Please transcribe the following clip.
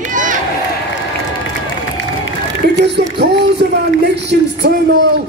Because the cause of our nation's turmoil